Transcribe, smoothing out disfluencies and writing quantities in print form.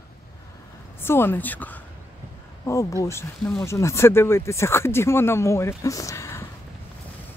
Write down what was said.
Сонечко. О Боже, не можу на це дивитися. Ходімо на море.